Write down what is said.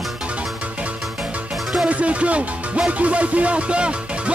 Skeleton Crew, wakey wakey after.